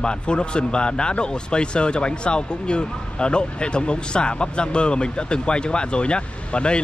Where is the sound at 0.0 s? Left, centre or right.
Left.